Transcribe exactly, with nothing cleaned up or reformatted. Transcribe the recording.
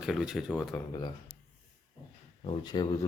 લખેલું છે, જુઓ તમે બધા, એવું છે બધું.